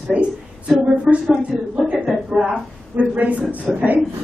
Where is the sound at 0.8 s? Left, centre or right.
Right.